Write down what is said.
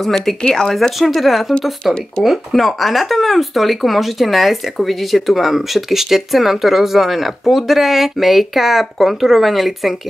Kozmetiky, ale začnem teda na tomto stolíku. No a na tom mojom stolíku môžete nájsť, ako vidíte, tu mám všetky štetce, mám to rozdelené na pudre, make-up, konturovanie, licenky.